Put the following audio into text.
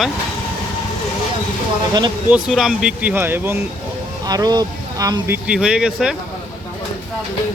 এখানে প্রচুর আম বিক্রি হয় এবং আরও আম বিক্রি হয়ে গেছে।